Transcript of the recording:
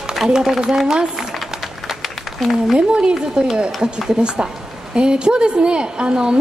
ありがとうございます。 Memories という楽曲でした。今日ですね、